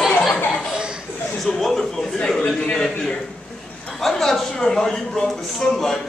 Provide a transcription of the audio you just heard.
This is a wonderful mirror you have here. I'm not sure how you brought the sunlight.